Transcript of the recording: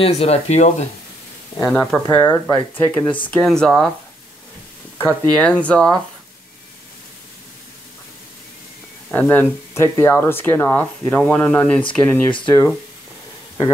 Onions that I peeled and I prepared by taking the skins off, cut the ends off, and then take the outer skin off. You don't want an onion skin in your stew. We're